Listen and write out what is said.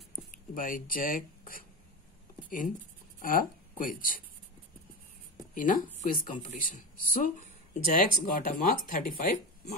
By Jack in a quiz competition. So Jack's got a marks 35 marks.